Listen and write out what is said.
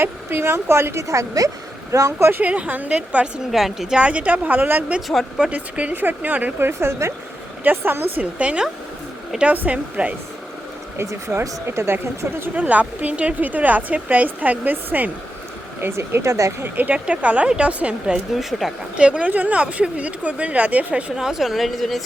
Premium quality থাকবে, রংকসের 100% guarantee. যার যেটা ভালো লাগবে ঝটপট স্ক্রিনশট নিয়ে অর্ডার করে ফেলবেন। এটা সামু সিল্ক, তাই না? এটাও সেম প্রাইস। এই যে ফার্স্ট এটা দেখেন, ছোট ছোট লাভ প্রিন্টের ভিতরে আছে, প্রাইস থাকবে সেম। এই যে এটা দেখেন, এটা একটা কালার, এটাও সেম প্রাইস 200 টাকা। তো এগুলোর জন্য অবশ্যই ভিজিট করবেন রাদিয়া ফ্যাশন হাউস। অনলাইনের জন্য।